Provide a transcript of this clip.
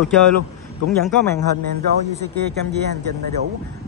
Đồ chơi luôn, cũng vẫn có màn hình Android như xe kia, cam hành trình đầy đủ.